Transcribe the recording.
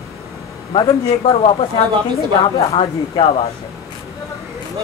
Madam जी एक बार वापस यहाँ देखेंगे, यहाँ पे। हाँ जी, क्या बात है।